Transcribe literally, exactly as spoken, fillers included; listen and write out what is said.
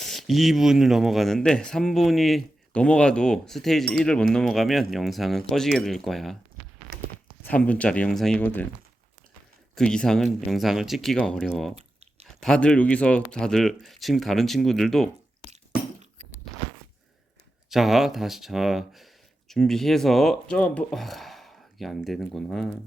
이 분을 넘어가는데 삼 분이 넘어가도 스테이지 일을 못 넘어가면 영상은 꺼지게 될 거야. 삼 분짜리 영상이거든. 그 이상은 영상을 찍기가 어려워. 다들 여기서 다들 친-, 다른 친구들도 자, 다시 자 준비해서 점프. 아, 이게 안 되는구나.